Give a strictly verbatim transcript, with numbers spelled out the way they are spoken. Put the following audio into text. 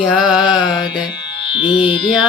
വീര്യാത്.